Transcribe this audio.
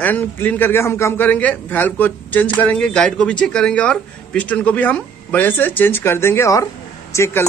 And clean करके हम काम करेंगे, वाल्व को चेंज करेंगे, गाइड को भी चेक करेंगे और पिस्टन को भी हम बढ़िया से चेंज कर देंगे और चेक कर।